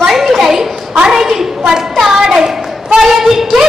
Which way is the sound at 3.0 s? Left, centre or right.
Centre.